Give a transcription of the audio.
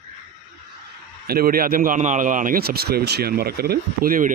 എൻ്റെ വീഡിയോ ആദ്യം കാണുന്ന ആളുകളാണെങ്കിൽ സബ്സ്ക്രൈബ് ചെയ്യാൻ മറക്കരുത്. പുതിയ വീഡിയോ.